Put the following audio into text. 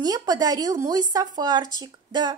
Мне подарил мой Сафарчик, да.